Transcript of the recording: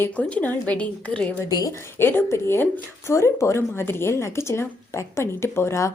கொஞ்ச நாள் வெட்டிங்க்கு ரேவதி ஏதோ பெரிய ஃபாரின் போகிற மாதிரியே லக்கேஜ் எல்லாம் பேக் பண்ணிட்டு போகிறா.